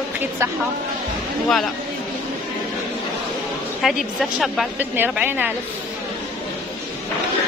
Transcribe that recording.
Prix تاعها. Voilà، هذه بزاف شابه، عجبتني، 40,000.